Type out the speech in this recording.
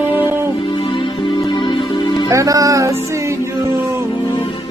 And I see you.